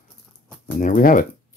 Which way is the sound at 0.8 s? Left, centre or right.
Left.